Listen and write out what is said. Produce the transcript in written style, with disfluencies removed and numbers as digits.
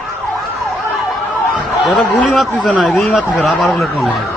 এটা গুলি মারতেছে না, এদিকে মারতেছে, রাবার বুলেট মনে হয়।